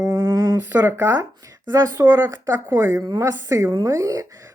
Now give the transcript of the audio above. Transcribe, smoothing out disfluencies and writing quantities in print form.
40 за 40 такої масивної.